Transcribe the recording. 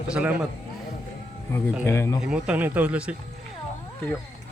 Pasalamat. Okay, kaya no. Himutang na ito sila si Tiyo.